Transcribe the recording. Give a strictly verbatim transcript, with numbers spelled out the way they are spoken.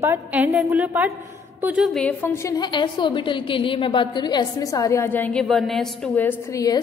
Part and angular part. तो जो wave function है एस ऑर्बिटल के लिए मैं बात करूँ, एस में सारे आ जाएंगे one s, two s, three s.